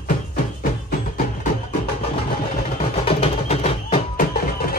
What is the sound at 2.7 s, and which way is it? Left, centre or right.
Music, centre.